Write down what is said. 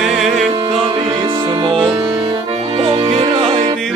Šetali smo pokraj.